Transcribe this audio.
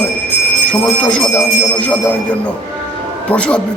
সমস্ত সাধারণ জনসাধারণের জন্য প্রসাদ।